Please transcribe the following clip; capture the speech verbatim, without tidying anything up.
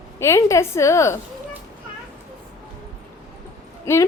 ఏంటి ఎస్? నేను.